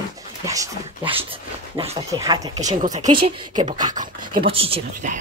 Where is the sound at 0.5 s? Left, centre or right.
Centre.